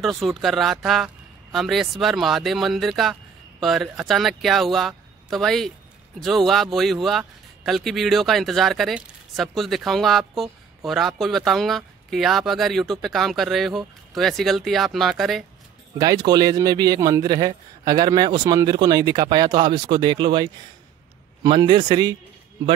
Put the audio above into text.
Shoot कर रहा था अमरेश्वर महादेव मंदिर का, पर अचानक क्या हुआ तो भाई जो हुआ वही हुआ। कल की वीडियो का इंतज़ार करें, सब कुछ दिखाऊंगा आपको और आपको भी बताऊंगा कि आप अगर यूट्यूब पे काम कर रहे हो तो ऐसी गलती आप ना करें। गाइज कॉलेज में भी एक मंदिर है, अगर मैं उस मंदिर को नहीं दिखा पाया तो आप इसको देख लो भाई। मंदिर श्री।